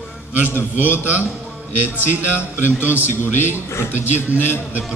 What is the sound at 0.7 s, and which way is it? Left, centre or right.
A man's voice, right.